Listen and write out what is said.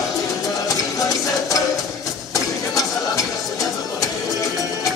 Vino y se fue, dicen que pasa la vida soñando con él.